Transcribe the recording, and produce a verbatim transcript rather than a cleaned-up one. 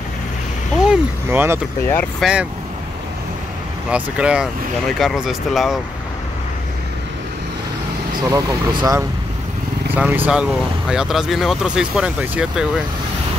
Uy, me van a atropellar, fam. No se crean, ya no hay carros de este lado. Solo con cruzar sano y salvo. Allá atrás viene otro seiscientos cuarenta y siete, güey.